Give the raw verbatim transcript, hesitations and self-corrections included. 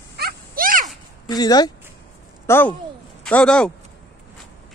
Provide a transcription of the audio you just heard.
Cái gì đấy? Đâu? Đâu đâu?